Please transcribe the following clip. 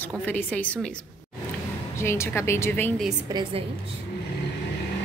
Conferir se é isso mesmo. Gente, acabei de vender esse presente.